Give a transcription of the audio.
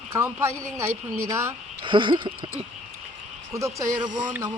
가온파 힐링 라이프입니다. 구독자 여러분 너무.